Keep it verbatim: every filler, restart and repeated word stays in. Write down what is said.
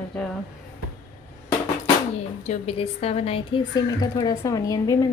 और ये जो बिरिस्ता बनाई थी उसी में का थोड़ा सा ऑनियन भी मैंने।